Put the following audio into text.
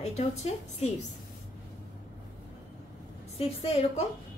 এটা হচ্ছে স্লিভস, স্লিভসে এরকম।